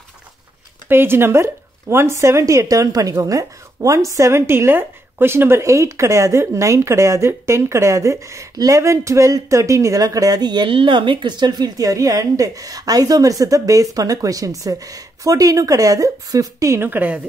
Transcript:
Page number 170 turn பண்ணிக்கோங்க. 170ல் question number 8 கிடையாது, 9 கிடையாது, 10 கிடையாது, 11, 12, 13 இதெல்லாம் கிடையாது. எல்லாமே crystal field theory and ஐசோமெரிசத்தை base பண்ண கொஷின்ஸு. 14உம் கிடையாது, 15உம் கிடையாது.